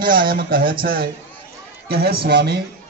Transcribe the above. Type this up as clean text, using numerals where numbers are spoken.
એમ કહે છે કે હે સ્વામી.